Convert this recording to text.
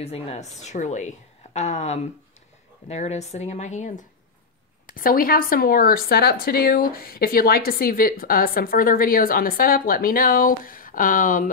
Using this, truly. There it is sitting in my hand. So we have some more setup to do. If you'd like to see some further videos on the setup, let me know.